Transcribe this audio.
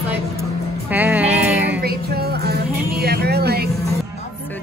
Like, hey, I'm Rachel. If you ever like. So